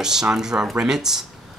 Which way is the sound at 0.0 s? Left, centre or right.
Centre.